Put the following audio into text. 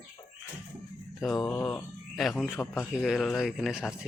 তো এখন সব পাখিগুলো এখানে ছাড়ছি।